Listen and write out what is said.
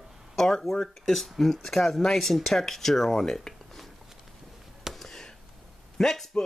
Artwork is got nice and texture on it. Next book.